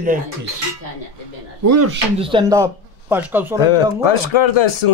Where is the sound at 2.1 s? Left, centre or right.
Centre.